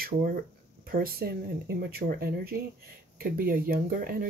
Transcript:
Person, an immature energy. Could be a younger energy.